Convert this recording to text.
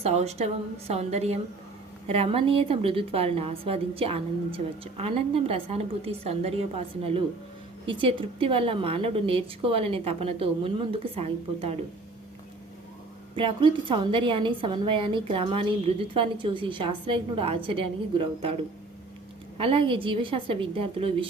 సౌష్ఠవం, సౌందర్యం, రమణీయత, మృదుత్వాలను ఆస్వాదించి ఆనందించవచ్చు. ఆనందం, రసానుభూతి, సౌందర్యోపాసనలు ఇచ్చే తృప్తి వల్ల మానవుడు నేర్చుకోవాలనే తపనతో మున్ముందుకు సాగిపోతాడు. ప్రకృతి సౌందర్యాన్ని, సమన్వయాన్ని, క్రమాన్ని, మృదుత్వాన్ని చూసి శాస్త్రజ్ఞుడు ఆశ్చర్యానికి గురవుతాడు. అలాగే జీవశాస్త్ర విద్యార్థులు.